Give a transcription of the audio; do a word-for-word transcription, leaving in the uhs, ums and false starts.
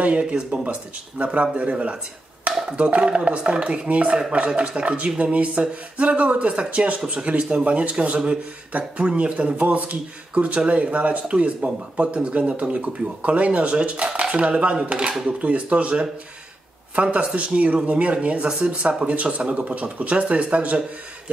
Lejek jest bombastyczny, naprawdę rewelacja. Do trudno dostępnych miejsc, jak masz jakieś takie dziwne miejsce, z reguły to jest tak ciężko przechylić tę banieczkę, żeby tak płynnie w ten wąski, kurczę, lejek nalać. Tu jest bomba. Pod tym względem to mnie kupiło. Kolejna rzecz przy nalewaniu tego produktu jest to, że fantastycznie i równomiernie zasysa powietrze od samego początku. Często jest tak, że